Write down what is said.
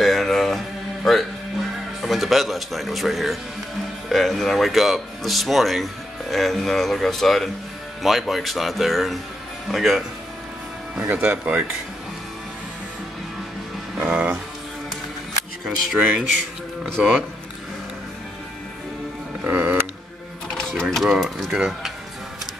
And, alright, I went to bed last night, it was right here. And then I wake up this morning and look outside, and my bike's not there, and I got that bike. It's kind of strange, I thought. See if I can go out and get a